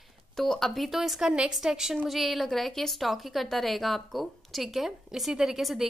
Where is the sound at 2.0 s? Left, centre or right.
Centre.